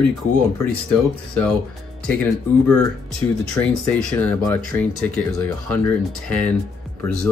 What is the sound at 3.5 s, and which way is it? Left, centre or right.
Speech, centre.